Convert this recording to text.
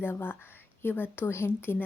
ಇವತ್ತು ಹೆಂಡ್ತಿನ.